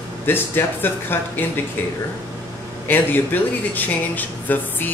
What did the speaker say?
This depth of cut indicator and the ability to change the